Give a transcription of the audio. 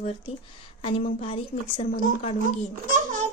वरती आणि मग बारीक मिक्सरमधून काढून घेईन.